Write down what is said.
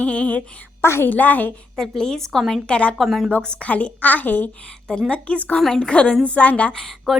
हे पाहिलं आहे तर प्लीज कॉमेंट करा. कॉमेंट बॉक्स खाली आहे, तर नक्कीच कॉमेंट करून सांगा.